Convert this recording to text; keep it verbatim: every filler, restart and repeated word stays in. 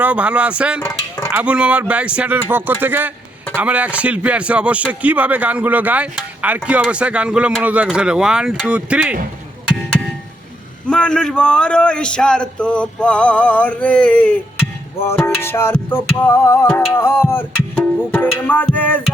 ভালো আছেন। আবুল মামার বাইক সেটের পক্ষ থেকে আমার এক শিল্পী আছে, অবশ্যই কিভাবে গানগুলো গায় আর কি অবস্থায় গানগুলো মনোযোগ। One two three. মানুষ বড়ই স্বার্থ পরে, বড়ই স্বার্থ পর, বুকের মাঝে।